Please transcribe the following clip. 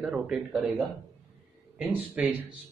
Rotate करेगा in space.